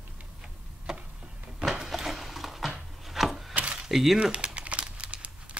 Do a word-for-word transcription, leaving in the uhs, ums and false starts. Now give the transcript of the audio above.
Again,